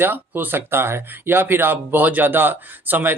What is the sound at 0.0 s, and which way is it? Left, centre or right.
Speech, right.